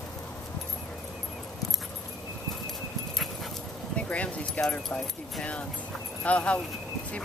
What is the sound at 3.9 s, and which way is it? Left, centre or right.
Speech, centre.